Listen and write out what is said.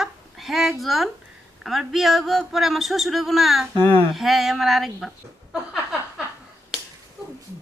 হ্যাঁ একজন আমার বিয়ে হইব, পরে আমার শ্বশুর হইব না। হ্যাঁ। হ্যাঁ, আমার আরেক বাপ।